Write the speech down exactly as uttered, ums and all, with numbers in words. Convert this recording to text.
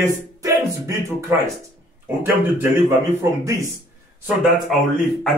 Yes, thanks be to Christ who came to deliver me from this so that I will live.